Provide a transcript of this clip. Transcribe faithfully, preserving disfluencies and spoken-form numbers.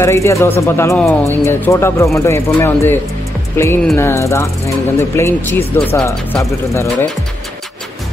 வெரைட்டியாக தோசை பார்த்தாலும் இங்கே சோட்டா ப்ரோ மட்டும் எப்போவுமே வந்து பிளெயின் தான். எனக்கு வந்து பிளெயின் சீஸ் தோசை சாப்பிட்டுட்டு இருந்தார் அவர்.